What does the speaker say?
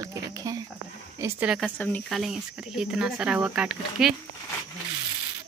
के रखे हैं। इस तरह का सब निकालेंगे इसका। देखिए इतना सारा हुआ काट करके।